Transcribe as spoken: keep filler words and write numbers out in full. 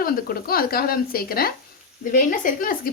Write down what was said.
வந்து கொடுக்கும். அதுக்காக தான் வந்து சேர்க்குறேன். இது வேணும்னா சேர்க்க, நான் ஸ்கிப்.